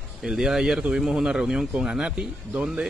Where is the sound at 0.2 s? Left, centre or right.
Centre.